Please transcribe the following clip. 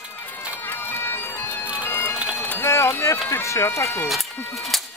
Leon, nie wstydź się, atakuj.